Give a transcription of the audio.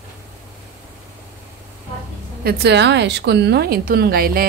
चोय आं एशें करून न्हू हितून घायलें.